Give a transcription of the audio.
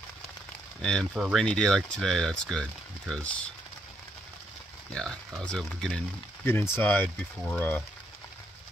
And for a rainy day like today, that's good because, yeah, I was able to get inside before.